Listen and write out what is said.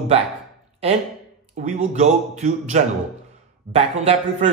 Back and we will go to general. Back on DappRefresh